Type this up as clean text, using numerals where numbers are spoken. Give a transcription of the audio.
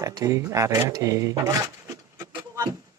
Jadi area di.